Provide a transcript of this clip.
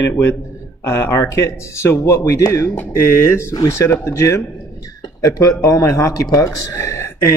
It with our kits. So what we do is we set up the gym. I put all my hockey pucks.